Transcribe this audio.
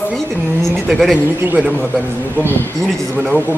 Ninde itaka ryangye nyowe tinkwenda muhakanizi nk'omuntu, tinyine kizibu nawe nk'omuntu.